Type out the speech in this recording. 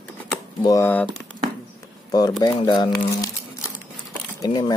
Buat power bank, dan ini.